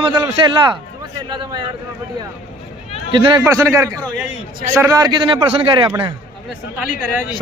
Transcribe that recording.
मतलब सेला। कितने परसेंट कर सरदार, कितने परसेंट करे अपने? 47 करे जी।